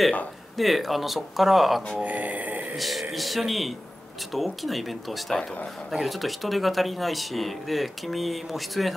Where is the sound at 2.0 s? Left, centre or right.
Right.